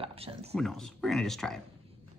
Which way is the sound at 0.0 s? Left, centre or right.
Centre.